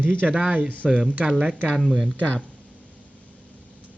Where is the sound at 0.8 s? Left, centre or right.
Right.